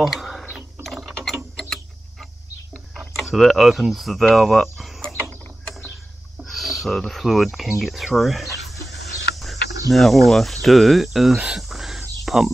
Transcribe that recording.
So that opens the valve up so the fluid can get through. Now all I have to do is pump.